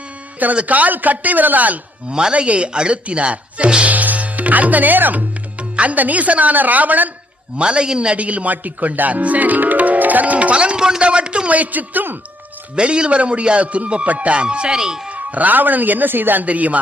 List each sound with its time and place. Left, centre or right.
0.5 s speech: right
2.0 s speech: centre
2.3 s a man's voice: right
3.8 s music: right
5.5 s speech: right
7.6 s speech: right
8.1 s speech: right
12.7 s a man's voice: right
14.4 s speech: right
15.1 s speech: right
16.5 s a man's voice: right